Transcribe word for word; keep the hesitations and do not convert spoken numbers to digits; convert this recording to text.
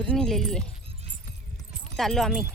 नेलेली आहे. चाललो आम्ही.